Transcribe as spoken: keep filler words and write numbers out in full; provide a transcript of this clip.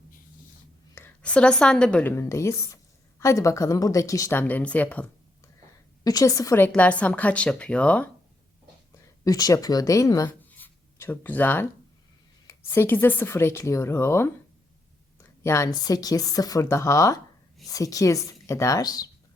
Sıra sende bölümündeyiz. Hadi bakalım buradaki işlemlerimizi yapalım. üçe sıfır eklersem kaç yapıyor? üç yapıyor değil mi? Çok güzel. sekize sıfır ekliyorum. Yani sekiz, sıfır daha sekiz eder.